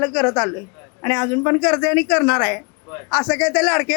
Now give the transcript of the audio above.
करत आलोय आणि अजून पण करते आणि करणार आहे. असं काय ते लाडके.